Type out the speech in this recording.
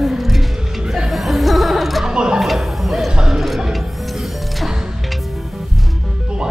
한 번에, 한 번에, 한 번에. 자, 이거. 또.